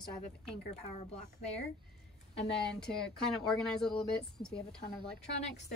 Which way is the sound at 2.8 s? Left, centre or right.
Centre.